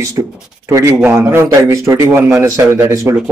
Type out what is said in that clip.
Is 21. Turnaround time is 21 minus 7, that is equal to